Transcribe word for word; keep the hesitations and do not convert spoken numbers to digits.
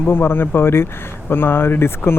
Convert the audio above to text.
സംഭവം പറഞ്ഞപ്പോൾ അവർ ഒന്ന് ആ ഒരു ഡിസ്ക് ഒന്ന്.